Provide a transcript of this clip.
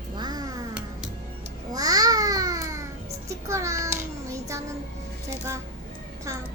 와, 와, 스티커랑 의자는 제가 다.